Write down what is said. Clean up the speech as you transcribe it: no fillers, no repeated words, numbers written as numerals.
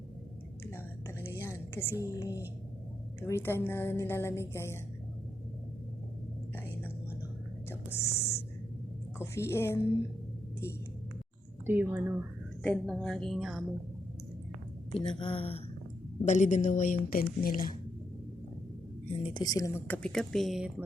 Kailangan talaga yan. Kasi every time na nilalamig, ayan. Kain ng ano. Tapos, coffee and tea. Ito yung ano, tent ng aking amo. Pinaka, bali dalawa yung tent nila. Nandito sila magkape-kape.